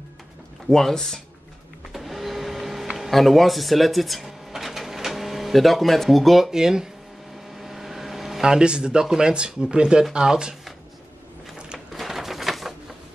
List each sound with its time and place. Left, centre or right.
0.7 s speech: centre
1.9 s a sound: centre
4.5 s cash register: centre
6.5 s speech: centre
7.5 s vehicle: centre
8.5 s speech: right
11.9 s a sound: centre